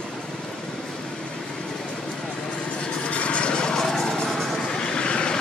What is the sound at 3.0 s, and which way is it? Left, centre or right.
Vehicle, left.